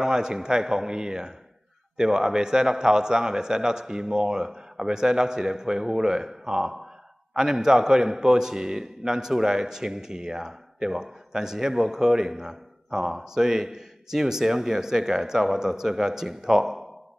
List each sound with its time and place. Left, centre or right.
0.0 s a man's voice: centre